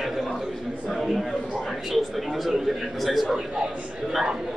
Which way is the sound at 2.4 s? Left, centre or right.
Centre.